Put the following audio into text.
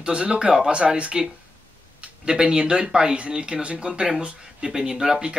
Entonces lo que va a pasar es que dependiendo del país en el que nos encontremos, dependiendo de la aplicación